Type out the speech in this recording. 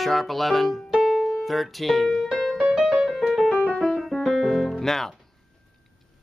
Sharp 11, 13. Now,